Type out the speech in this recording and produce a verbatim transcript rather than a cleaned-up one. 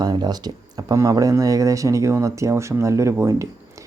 Last. അപ്പം അവിടെ നിന്ന് ഏകദേശം എനിക്ക് തോന്നുന്നു അത്യാവശ്യം നല്ലൊരു പോയിൻറ്റ്.